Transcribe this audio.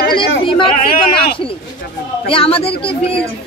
এখানে ফ্রি মাস্কের জন্য আসেনি যে আমাদেরকে ফ্রি।